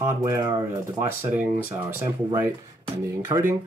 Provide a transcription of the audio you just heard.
Hardware, device settings, our sample rate, and the encoding.